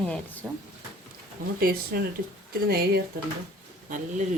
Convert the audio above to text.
വിചാരിച്ചു. നമ്മൾ ടേസ്റ്റിന് വേണ്ടിയിട്ട് ഇത്തിരി നെയ്യ് ചേർത്തിട്ടുണ്ട്. നല്ല.